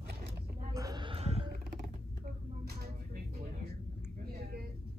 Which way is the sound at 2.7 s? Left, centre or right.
Right.